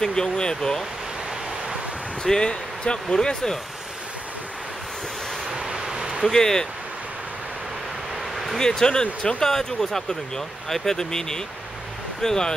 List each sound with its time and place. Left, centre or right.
0.0 s speech: centre
2.2 s speech: centre
5.5 s vehicle: centre
6.2 s speech: centre
8.5 s speech: centre